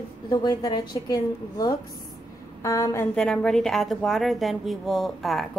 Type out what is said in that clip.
The way that our chicken looks, and then I'm ready to add the water. Then we will go